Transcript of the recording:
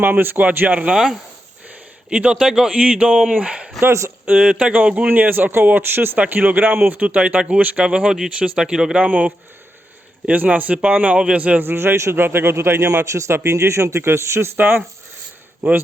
Mamy skład ziarna. I do tego idą, to jest, tego ogólnie jest około 300 kg, tutaj tak łyżka wychodzi 300 kg. Jest nasypana, owies jest lżejszy, dlatego tutaj nie ma 350, tylko jest 300, bo jest